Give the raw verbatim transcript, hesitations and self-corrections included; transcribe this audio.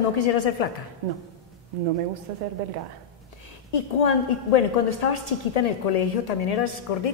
No quisiera ser flaca. No, no me gusta ser delgada. Y, cuando, y bueno, cuando estabas chiquita en el colegio, ¿también eras gordita?